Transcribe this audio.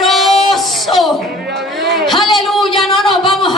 Poderoso. Aleluya, no nos vamos.